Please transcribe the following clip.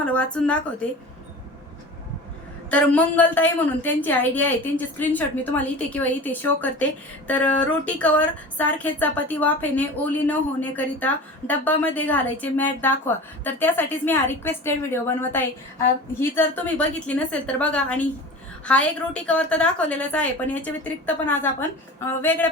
वाचून दाखवते. तर मंगलताई म्हणून त्यांची आयडिया आहे, त्यांचे स्क्रीनशॉट मी तुम्हाला इथे किंवा इथे शो करते. तर रोटी कवर सारखे चपाती वाफेने ओली न होण्याकरिता डब्बामध्ये घालायचे मॅट दाखवा. तर त्यासाठीच मी हा रिक्वेस्टेड व्हिडिओ बनवत आहे. ही जर तुम्ही बघितली नसेल तर बघा. आणि हा एक रोटी कवर तर दाखवलेलाच आहे, पण याच्या व्यतिरिक्त पण आज आपण वेगळ्या.